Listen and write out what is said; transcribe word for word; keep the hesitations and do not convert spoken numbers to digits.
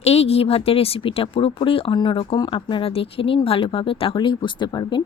এই ঘি ভাতের রেসিপিটা পুরোপুরি অন্যরকম, আপনারা দেখে নিন ভালোভাবে, তাহলেই বুঝতে পারবেন।